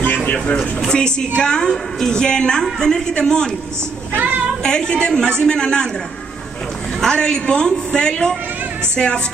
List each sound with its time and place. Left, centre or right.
0.0 s a sound: left
0.6 s a woman's voice: centre
4.1 s a sound: right
4.6 s a woman's voice: centre
7.0 s a woman's voice: centre
8.9 s music: centre